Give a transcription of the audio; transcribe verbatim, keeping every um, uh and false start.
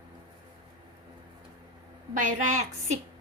ใบแรก สิบ